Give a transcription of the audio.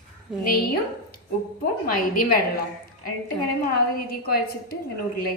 നെയ്യും ഉപ്പും മൈദയും വെള്ളം എന്നിട്ട് ഇങ്ങനെ മാവ് രീതി കുഴച്ചിട്ട് ഇങ്ങനെ ഉരുള.